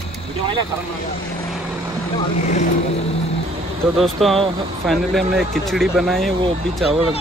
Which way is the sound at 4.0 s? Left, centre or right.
Centre.